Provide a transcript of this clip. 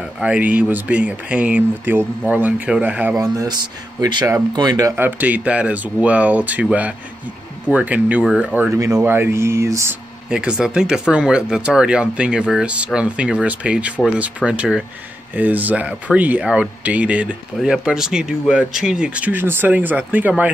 IDE was being a pain with the old Marlin code I have on this, which I'm going to update that as well to work in newer Arduino IDEs. Yeah, because I think the firmware that's already on Thingiverse, or on the Thingiverse page for this printer, is pretty outdated. But yep, I just need to change the extrusion settings. I think I might